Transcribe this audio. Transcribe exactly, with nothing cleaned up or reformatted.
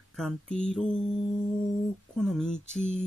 カンティロー、この道。